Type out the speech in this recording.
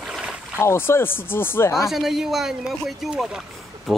好帅的姿势呀！发生了意外，你们会救我吧？不。